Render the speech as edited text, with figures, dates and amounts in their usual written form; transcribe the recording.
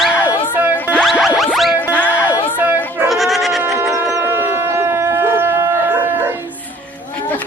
Surprise! Surprise!